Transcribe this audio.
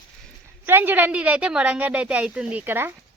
Friends చూడండి, ఇదైతే మొరంగడ్డ అయితే అవుతుంది ఇక్కడ.